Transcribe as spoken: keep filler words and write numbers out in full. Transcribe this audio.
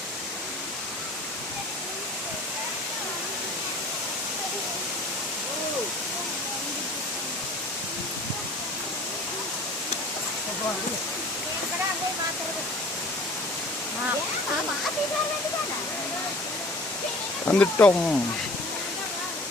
வந்துட்டோம்.